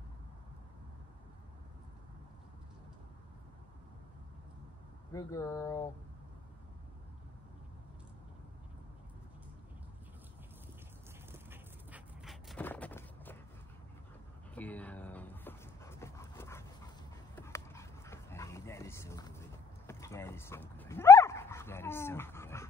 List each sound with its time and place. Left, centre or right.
5.1 s speech: centre
11.3 s dog: centre
14.5 s dog: centre